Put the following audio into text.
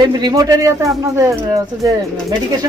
Remote এরিয়াতে আপনাদের হচ্ছে যে মেডিকেশন।